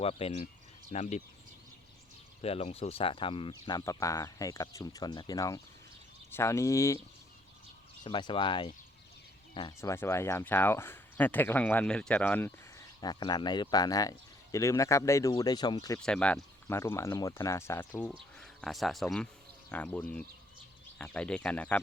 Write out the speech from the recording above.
ว่าเป็นน้ำดิบ เพื่อลงสู่สระทำน้ำประปาให้กับชุมชนนะพี่น้อง เช้านี้ สบายสบายๆสบายสบายๆยามเช้า แต่กลางวันไม่รู้จะร้อน ขนาดไหนหรือเปล่านะฮะอย่าลืมนะครับได้ดูได้ชมคลิปใส่บาตรมาร่วมอนุโมทนาสาธุ สะสม บุญ ไปด้วยกันนะครับ